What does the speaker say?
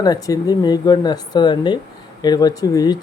నచ్చింది, మీకు కూడా నచ్చుతుందండి. ఇక్కడికి వచ్చి విజిట్.